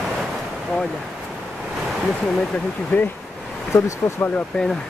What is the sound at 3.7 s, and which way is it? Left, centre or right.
Speech, left.